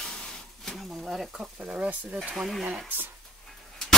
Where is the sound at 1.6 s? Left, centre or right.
Centre.